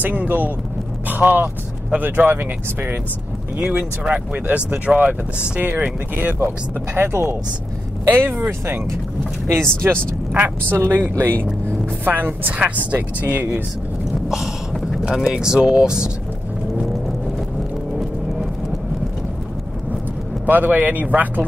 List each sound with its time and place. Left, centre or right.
0.0 s speech: right
4.5 s speech: right
7.0 s a woman's voice: right
10.3 s a woman's voice: right
14.3 s speech: centre
20.4 s speech: right